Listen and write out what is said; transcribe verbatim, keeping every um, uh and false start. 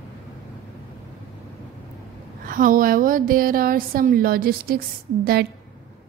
However, there are some logistics that